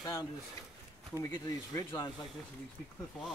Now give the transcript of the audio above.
Found is when we get to these ridge lines like this, these big cliff walls.